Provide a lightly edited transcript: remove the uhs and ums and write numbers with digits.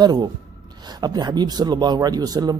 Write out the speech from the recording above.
हो। अपने हबीब सल्लल्लाहु अलैहि वसल्लम।